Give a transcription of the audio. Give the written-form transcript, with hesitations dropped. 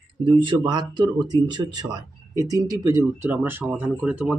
272 ও 306 এই তিনটি পেজের উত্তর আমরা সমাধান করে তোমাদের।